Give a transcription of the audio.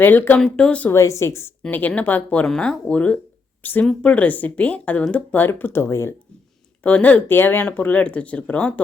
Welcome to சுவை 6. இன்றைக்கி என்ன பார்க்க போகிறோம்னா ஒரு சிம்பிள் ரெசிபி. அது வந்து பருப்பு துவையல். இப்போ வந்து அதுக்கு தேவையான பொருளை எடுத்து வச்சுருக்கிறோம்.